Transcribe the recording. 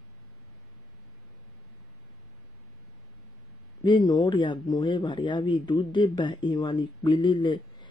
Vbene ọ rhie agbọn hẹ vbe arria vbe do deba emwa ni kpe lele.